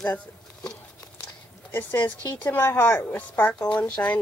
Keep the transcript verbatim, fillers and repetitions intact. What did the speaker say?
That's it says, key to my heart with sparkle and shine.